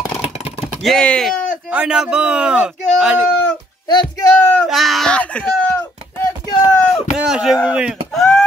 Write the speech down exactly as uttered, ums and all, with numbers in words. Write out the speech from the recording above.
Yeah! Un avant! Let's go! Allez. Let's go! Ah! Let's go! Let's go! Ah, je vais mourir.